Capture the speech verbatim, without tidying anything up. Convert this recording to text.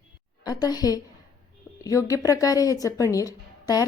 आता हे योग्य प्रकारे ह्याचं पनीर तयार.